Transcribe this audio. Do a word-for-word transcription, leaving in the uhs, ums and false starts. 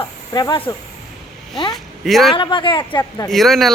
ప్రభాసు ఏ? Heroine- చాలా బాగా act చేస్తున్నాడు. హీరోయిన్.